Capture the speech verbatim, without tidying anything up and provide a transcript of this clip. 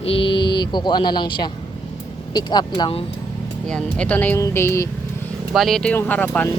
Ikukuha na lang siya. Pick up lang. Yan. Ito na yung day. Bali, ito yung harapan.